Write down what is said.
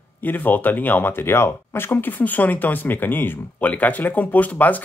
E ele volta a alinhar o material. Mas como que funciona então esse mecanismo? O alicate ele é composto basicamente